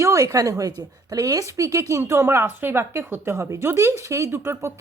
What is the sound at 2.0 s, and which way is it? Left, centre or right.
Speech, right.